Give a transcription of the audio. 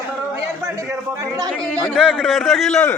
అంటే ఇక్కడ పెడితే లేదు.